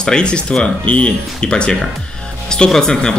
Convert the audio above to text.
Строительство и ипотека. Стопроцентная.